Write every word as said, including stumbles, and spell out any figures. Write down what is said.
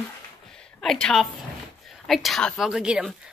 I tough. I tough. I'll go get him.